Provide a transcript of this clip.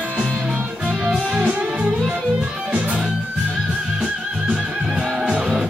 (no speech)